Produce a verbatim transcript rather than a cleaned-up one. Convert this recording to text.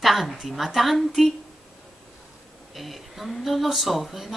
Tanti, ma tanti, eh, non, non lo so, è una